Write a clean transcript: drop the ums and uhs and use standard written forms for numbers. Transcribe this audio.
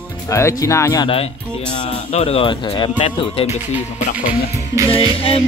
Đấy, China nhá, đấy. Thì thôi được rồi, để em test thử thêm cái CD nó có đọc không nhá.